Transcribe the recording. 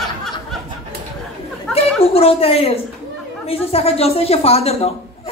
Kijk hoe groot hij is. Mensen zeggen, Jos is je vader nog.